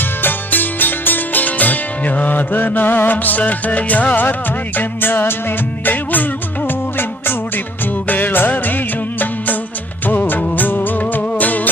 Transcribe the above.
അജ്ഞാതനാം സഹയാത്രികൻ ഞാൻ നിന്റെ ഉൾപ്പൂവിൻ തുടിപ്പുകൾ അറിയുന്നു. ഓ.